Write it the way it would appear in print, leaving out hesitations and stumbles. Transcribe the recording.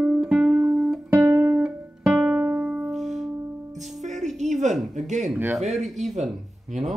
It's very even, again, very even, you know.